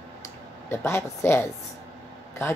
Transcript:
The Bible says God